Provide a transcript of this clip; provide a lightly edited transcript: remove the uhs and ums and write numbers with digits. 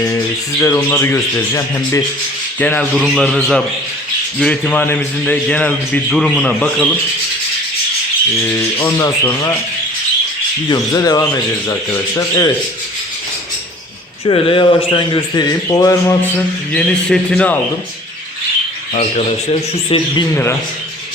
Sizlere onları göstereceğim. Hem bir genel durumlarınıza, üretimhanemizin de genel bir durumuna bakalım. Ondan sonra videomuza devam ederiz arkadaşlar. Evet. Şöyle yavaştan göstereyim. PowerMax'ın yeni setini aldım. Arkadaşlar, şu set 1000 lira.